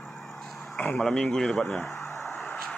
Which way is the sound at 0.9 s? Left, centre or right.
Centre.